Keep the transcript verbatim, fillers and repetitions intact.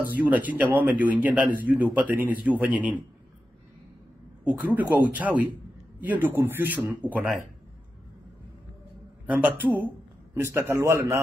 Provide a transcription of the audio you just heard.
Sijui unachinja ng'ombe ndio uingie ndani, sijui ndio upate nini, sijui ufanye nini. Ukirudi kwa uchawi, hiyo ndio confusion uko naye. Number two, Mister Khalwale na.